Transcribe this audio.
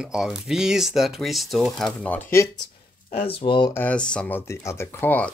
Of V's that we still have not hit, as well as some of the other cards.